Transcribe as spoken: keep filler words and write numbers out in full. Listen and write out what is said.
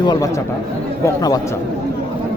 শাহিওয়াল বাচ্চাটা বকনা বাচ্চা।